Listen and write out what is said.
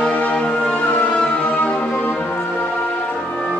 (no speech)